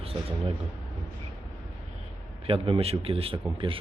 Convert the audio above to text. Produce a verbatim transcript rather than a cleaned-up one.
Wsadzonego. Fiat wymyślił kiedyś taką pierwszą.